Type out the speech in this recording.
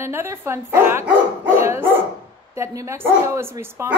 Another fun fact is that New Mexico is responsible.